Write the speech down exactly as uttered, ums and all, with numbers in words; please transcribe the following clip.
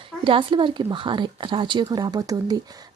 ఈ రాశుల వారికి మహా రాజయోగం రాబోతోంది.